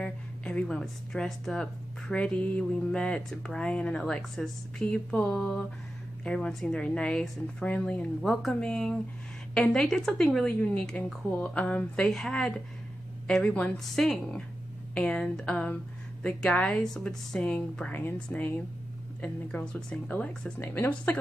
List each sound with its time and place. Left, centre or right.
0.0 s speech: centre
8.2 s speech: centre
13.9 s speech: centre; by 21.2 s left